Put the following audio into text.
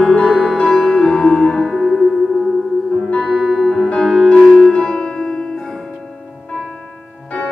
(no speech)